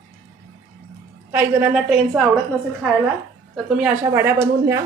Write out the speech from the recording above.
काही जणांना ट्रेनचं आवडत नसेल खायला, तर तुम्ही अशा वड्या बनवून न्या.